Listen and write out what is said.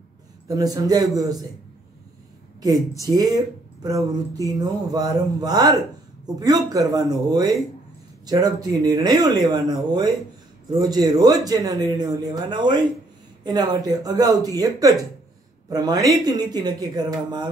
તમને સમજાઈ ગયું હશે કે જે પ્રવૃત્તિનો વારંવાર ઉપયોગ કરવાનો હોય, ઝડપથી નિર્ણયો લેવાના હોય, રોજે રોજ જેના નિર્ણયો લેવાના હોય, એના માટે અગાઉથી એક જ પ્રમાણિત નીતિ નક્કી કરવામાં આવે.